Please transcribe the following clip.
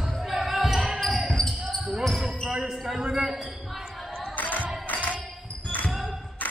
Good hustle, Freya, stay with it.